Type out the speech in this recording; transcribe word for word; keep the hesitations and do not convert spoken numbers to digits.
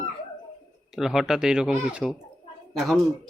তাহলে হঠাৎ এইরকম কিছু। এখন।